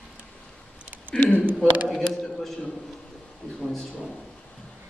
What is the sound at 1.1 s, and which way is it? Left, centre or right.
A woman's voice, centre.